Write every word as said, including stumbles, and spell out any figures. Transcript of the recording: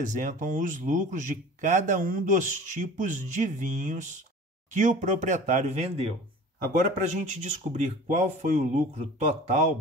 Representam os lucros de cada um dos tipos de vinhos que o proprietário vendeu. Agora, para a gente descobrir qual foi o lucro total,